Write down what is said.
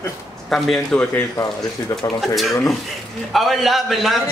También tuve que ir para varios sitios para conseguir uno. Ah, ¿verdad? ¿Verdad?